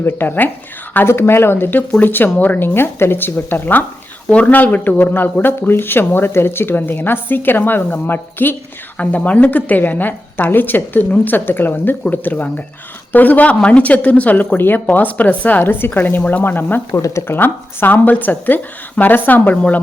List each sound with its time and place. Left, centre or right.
0.0 s speech: left
1.0 s speech: left
4.3 s speech: left
9.0 s speech: left
16.9 s speech: left